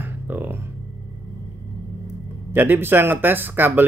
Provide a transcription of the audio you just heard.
Tuh. Jadi bisa ngetes kabel